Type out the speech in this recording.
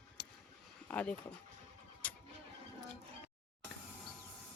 આ દેખો.